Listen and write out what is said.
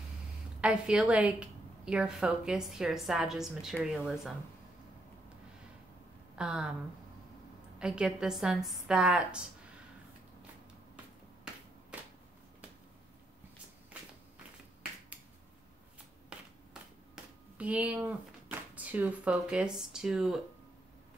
I feel like your focus here, Sag, is materialism. I get the sense that being too focused, too